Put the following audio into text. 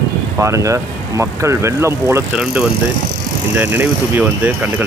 பாருங்கள், மக்கள் வெள்ளம் போல திரண்டு வந்து இந்த நினைவு தூபியை வந்து கண்டுகள்.